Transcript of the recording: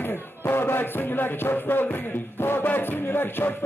Fall back, swinging like a church bell ringing. Fall back, swinging like a church.